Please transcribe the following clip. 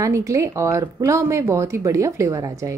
निकले और पुलाव में बहुत ही बढ़िया फ्लेवर आ जाए।